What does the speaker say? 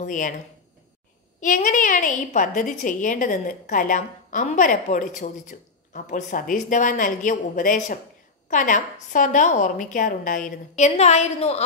എങ്ങനെയാണ് ഈ പദ്ധതി ചെയ്യേണ്ടതെന്ന് കലാം അമ്പരപ്പോടെ ചോദിച്ചു. അപ്പോൾ സതീഷ് ധവാൻ നൽകിയ ഉപദേശം കലാം സദാ ഓർമ്മിക്കാറുണ്ടായിരുന്നു. എന്തായിരുന്നു?